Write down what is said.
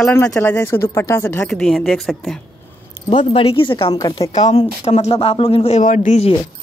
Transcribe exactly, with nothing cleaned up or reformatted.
Colour ना चला जाए, इसको दुपट्टा से ढक दिए हैं, देख सकते हैं। बहुत बारीकी से काम करते हैं। काम का मतलब आप लोग इनको अवार्ड दीजिए।